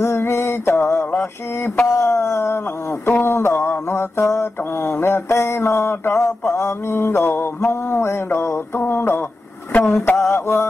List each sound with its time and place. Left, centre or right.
0.0 s mantra: left
1.9 s a sound: left
3.9 s mantra: left
8.7 s a sound: left
9.7 s vehicle: left
10.0 s mantra: left